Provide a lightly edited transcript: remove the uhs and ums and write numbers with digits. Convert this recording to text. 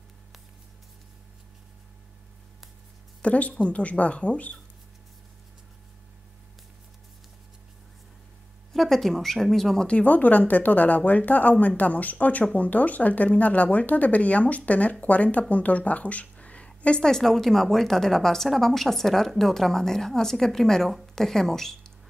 3 puntos bajos. Repetimos el mismo motivo durante toda la vuelta, aumentamos 8 puntos. Al terminar la vuelta deberíamos tener 40 puntos bajos. Esta es la última vuelta de la base, la vamos a cerrar de otra manera. Así que primero tejemos.